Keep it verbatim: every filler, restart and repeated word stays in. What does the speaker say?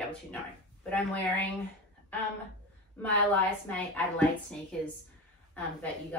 Able to know. But I'm wearing um, my Elias May Adelaide sneakers um, that you guys